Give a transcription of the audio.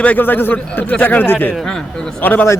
বাইকের যাইতেছিল টাকার দিকে, অনেক বাধাই।